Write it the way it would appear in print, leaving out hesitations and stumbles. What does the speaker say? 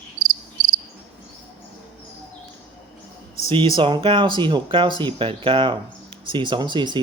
429 469 489 424